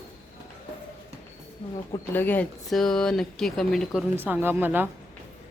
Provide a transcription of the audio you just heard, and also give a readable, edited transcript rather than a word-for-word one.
बघा, कुठलं घ्यायचं नक्की कमेंट करून सांगा मला.